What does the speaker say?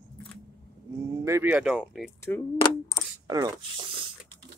Maybe I don't need to. I don't know.